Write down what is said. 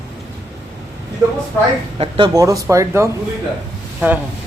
কি দেবো? স্প্রাইট? একটা বড় স্প্রাইট দাও। 2 লিটার। হ্যাঁ হ্যাঁ।